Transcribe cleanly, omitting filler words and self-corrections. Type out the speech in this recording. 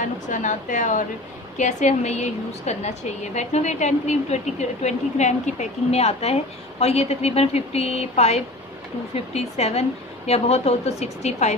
नुकसानात है और कैसे हमें ये यूज़ करना चाहिए। बेटनोवेट एन क्रीम 20 ग्राम की पैकिंग में आता है और ये तकरीबन 55 to 57 या बहुत हो तो 65।